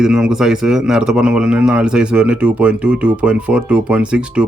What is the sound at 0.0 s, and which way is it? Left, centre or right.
A man's voice, centre.